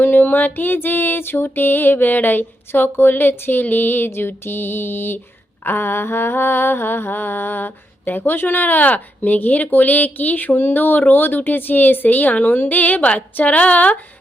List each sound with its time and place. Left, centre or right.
0.0 s mantra: left